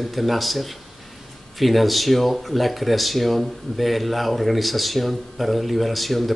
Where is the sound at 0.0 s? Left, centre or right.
Centre.